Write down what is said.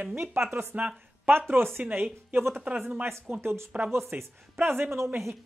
Me patrocinar, patrocina aí e eu vou estar trazendo mais conteúdos para vocês. Prazer, meu nome é Ricardo.